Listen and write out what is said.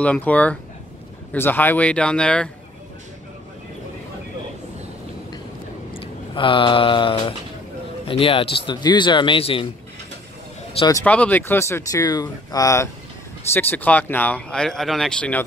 Lumpur. There's a highway down there. And yeah, just the views are amazing. So it's probably closer to 6 o'clock now. I don't actually know.